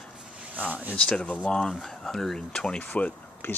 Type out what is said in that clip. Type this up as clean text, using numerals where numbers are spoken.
Instead of a long 120-foot piece.